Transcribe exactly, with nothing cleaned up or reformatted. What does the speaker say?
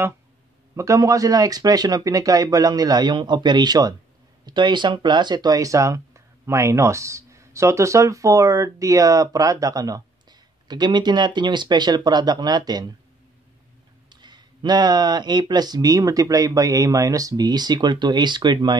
Magkamukha silang expression, ang pinagkaiba lang nila yung operation. Ito ay isang plus, ito ay isang minus. So, to solve for the uh, product, ano, gagamitin natin yung special product natin na A plus B multiplied by A minus B is equal to A squared minus.